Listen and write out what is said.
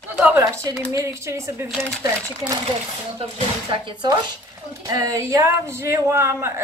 No dobra, chcieli sobie wziąć te chicken nuggetsy, no to wzięli takie coś. Ja wzięłam.